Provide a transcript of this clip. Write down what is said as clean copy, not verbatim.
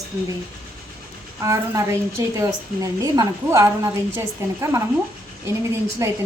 వస్తుంది, 6.5 ఇంచు అయితే వస్తుందండి. మనకు 6.5 ఇంచు వస్తే కనుక మనము 8 ఇంచులు అయితే.